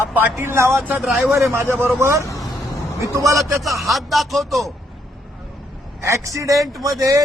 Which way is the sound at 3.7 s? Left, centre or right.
Centre.